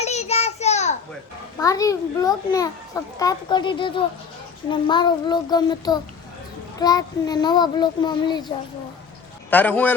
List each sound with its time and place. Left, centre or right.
0.0 s child singing: centre
9.5 s a man's voice: centre